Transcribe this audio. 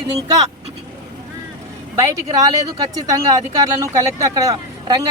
ఇంకా బయటికి రాలేదు. ఖచ్చితంగా అధికారులను కలెక్టర్ అక్కడ.